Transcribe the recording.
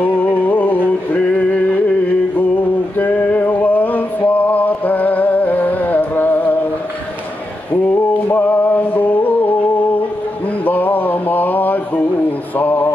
O trigo que eu lanço à terra, o mango dá mais um.